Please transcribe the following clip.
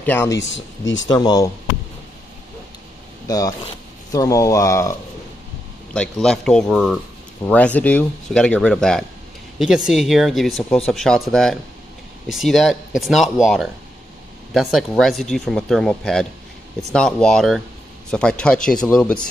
Down these thermal, like leftover residue. So we got to get rid of that. You can see here, I'll give you some close-up shots of that. You see that? It's not water. That's like residue from a thermal pad. It's not water. So if I touch it, it's a little bit.